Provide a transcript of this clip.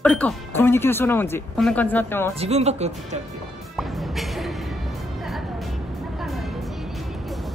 あれか、コミュニケーションラウンジ。こんな感じになってます。自分ばっか映っちゃうっていう。